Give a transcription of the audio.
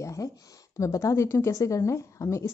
है। तो मैं बता देती हूँ कैसे करना है। हमें इस।